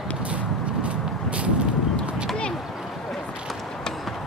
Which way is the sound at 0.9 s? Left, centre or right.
Right.